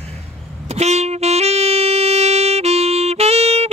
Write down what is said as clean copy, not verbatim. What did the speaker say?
(no speech)